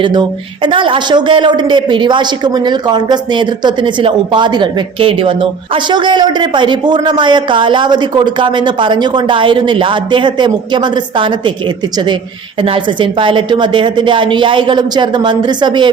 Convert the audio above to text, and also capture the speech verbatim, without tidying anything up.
എന്നാൽ അശോക് ഗെഹ്ലോട്ടിന്റെ പിടിവാശിക്ക് മുന്നിൽ കോൺഗ്രസ് നേതൃത്വത്തിന് ചില ഉപാധികൾ വെക്കേണ്ടി വന്നു. അശോക് ഗെഹ്ലോട്ടിന് പരിപൂർണമായ കാലാവധി കൊടുക്കാമെന്ന് പറഞ്ഞുകൊണ്ടായിരുന്നില്ല അദ്ദേഹത്തെ മുഖ്യമന്ത്രി സ്ഥാനത്തേക്ക് എത്തിച്ചത്. എന്നാൽ സച്ചിൻ പൈലറ്റും അദ്ദേഹത്തിന്റെ അനുയായികളും ചേർന്ന് മന്ത്രിസഭയെ